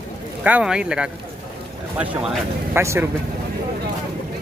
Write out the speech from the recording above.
काय भाव मागितलं काका? 500 मागा. 500 रुपये.